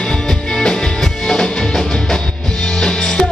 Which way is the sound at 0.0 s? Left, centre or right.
Centre.